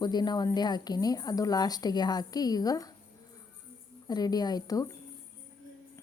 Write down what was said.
ಪುದೀನ ಒಂದೇ ಹಾಕೀನಿ, ಅದು ಲಾಸ್ಟಿಗೆ ಹಾಕಿ ಈಗ ರೆಡಿ ಆಯಿತು.